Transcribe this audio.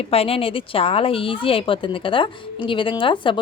పని అనేది చాలా ఈజీ అయిపోతుంది కదా. ఇంక ఈ విధంగా సబ్బు.